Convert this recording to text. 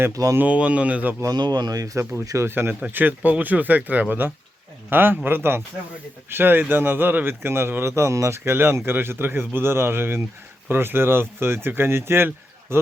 Не плановано, не заплановано і все вийшло не так. Чи вийшло як треба, да? А, братан? Все вроді так. Ще йде на заробітки наш братан, наш Колян. Коротше, трохи збудоражив він в прошлий раз цю канітель.